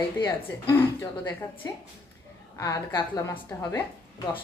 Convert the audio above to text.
আছে, চলো দেখাচ্ছি। আর কাতলা মাছটা হবে রসা।